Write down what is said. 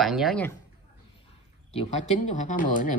Bạn nhớ nha, chìa khóa 9 chứ không phải khóa 10 này.